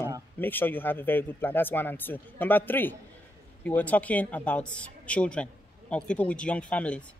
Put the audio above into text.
Make sure you have a very good plan. That's one and two. Number three, you were talking about children or people with young families.